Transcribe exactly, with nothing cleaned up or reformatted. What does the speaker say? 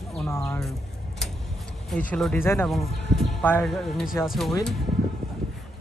ওনার এই ছিল ডিজাইন এবং পায়ের নিচে আছে হুইল।